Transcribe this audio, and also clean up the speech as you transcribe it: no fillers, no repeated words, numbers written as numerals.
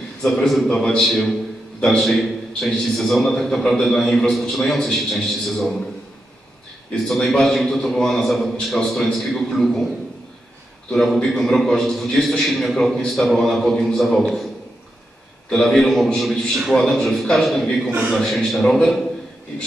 Zaprezentować się w dalszej części sezonu, a tak naprawdę dla niej w rozpoczynającej się części sezonu. Jest to najbardziej utytułowana zawodniczka ostrołęckiego klubu, która w ubiegłym roku aż 27-krotnie stawała na podium zawodów. Dla wielu może być przykładem, że w każdym wieku można wsiąść na rower i